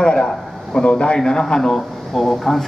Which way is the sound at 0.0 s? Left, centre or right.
Centre.